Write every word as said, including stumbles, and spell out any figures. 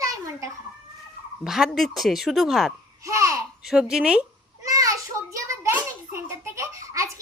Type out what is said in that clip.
তাই মনটা খারাপ। ভাত দিচ্ছে, শুধু ভাত? হ্যাঁ। সবজি নেই? না, সবজি আবার দেয় নাকি সেন্টার থেকে? আজকে।